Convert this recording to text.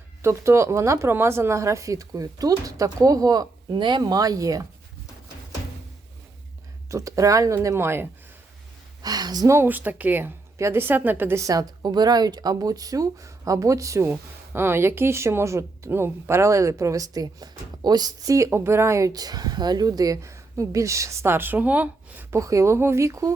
Тобто вона промазана графіткою. Тут такого немає. Тут реально немає. Знову ж таки, 50 на 50. Обирають або цю, або цю. Які ще можуть, ну, паралелі провести? Ось ці обирають люди, ну, більш старшого, похилого віку.